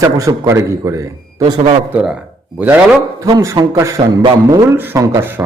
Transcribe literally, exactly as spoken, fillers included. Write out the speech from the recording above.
প্রসব করে কি করে? তো শ্রোতাভক্তরা, বোঝা গেল প্রথম সংকর্ষণ বা মূল সংকর্ষণ।